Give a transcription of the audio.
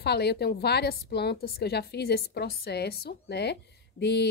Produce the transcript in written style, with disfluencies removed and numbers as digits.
Falei, eu tenho várias plantas que eu já fiz esse processo, né? De